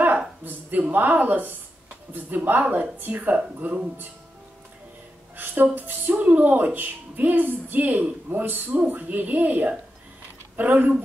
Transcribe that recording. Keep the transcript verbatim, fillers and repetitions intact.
Вздымалась, вздымала тихо грудь. Чтоб всю ночь, весь день мой слух лелея, про любовь.